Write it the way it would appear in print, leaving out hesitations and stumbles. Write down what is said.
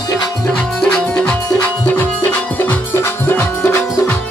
(no speech)